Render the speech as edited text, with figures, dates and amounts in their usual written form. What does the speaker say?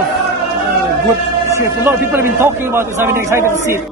Good shift. A lot of people have been talking about this. I've been excited to see it.